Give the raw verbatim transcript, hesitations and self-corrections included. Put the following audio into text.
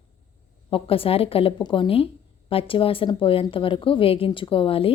ఒక్కసారి కలుపుకొని పచ్చివాసన పోయేంత వరకు వేగించుకోవాలి.